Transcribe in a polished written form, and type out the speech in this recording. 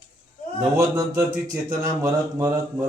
90 नंतर ती चेतना मरत मरत मरत.